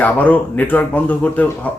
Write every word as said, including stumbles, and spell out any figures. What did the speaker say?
আবারও নেটওয়ার্ক বন্ধ করতে।